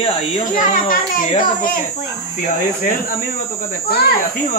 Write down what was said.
Ahí donde uno pierde, porque si es él, a mí me va a tocar después y así va.